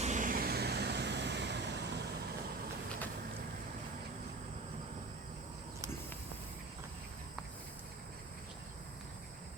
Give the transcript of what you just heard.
(no speech)